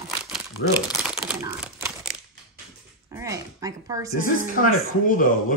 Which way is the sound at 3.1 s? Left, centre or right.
Centre.